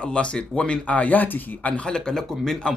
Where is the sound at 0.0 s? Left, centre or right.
Left.